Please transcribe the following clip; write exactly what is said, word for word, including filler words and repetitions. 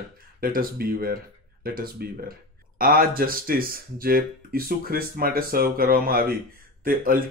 Let us beware, let us beware. આ justice જે ઈસુ ખ્રિસ્ત માટે સર્વ કરવામાં આવી તે.